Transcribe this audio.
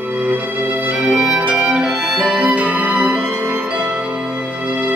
(no speech)